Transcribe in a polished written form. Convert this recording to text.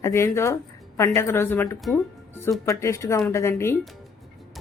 అదేందో పండగ రోజు మటుకు సూపర్ టేస్ట్గా ఉంటుందండి.